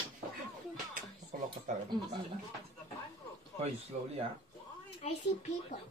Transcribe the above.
Loko-loko talaga mga bata. Hoy, slowly ah. I see people.